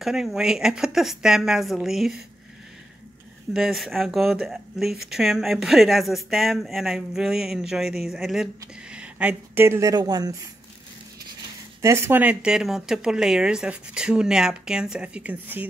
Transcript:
Couldn't wait. I put the stem as a leaf. This gold leaf trim, I put it as a stem, and I really enjoy these. I did little ones. This one I did multiple layers of two napkins. If you can see.